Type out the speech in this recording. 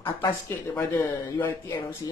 Atas sikit daripada UiTM FC.